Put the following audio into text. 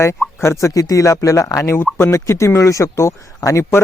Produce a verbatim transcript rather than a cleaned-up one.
खर्च किती येईल आपल्याला आणि उत्पन्न किती मिळू शकतो आणि परत.